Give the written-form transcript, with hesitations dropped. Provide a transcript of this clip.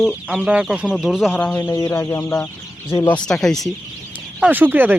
আমরা কখনো ধৈর্য হারা হয় না। এর আগে আমরা যে লসটা খাইছি, আর শুক্রিয়া আদায়।